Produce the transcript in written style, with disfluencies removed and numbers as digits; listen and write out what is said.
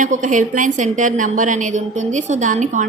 ఒక help line centre number అనేది ఉంటుంది. సో దాన్ని